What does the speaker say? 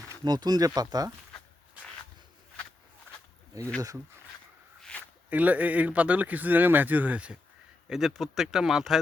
নতুন যে পাতা, এই যে দর্শক, এই পাতাগুলো কিছুদিন আগে ম্যাচিউর হয়েছে। এদের প্রত্যেকটা মাথায়।